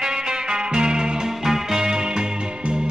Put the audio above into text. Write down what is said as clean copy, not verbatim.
(no speech)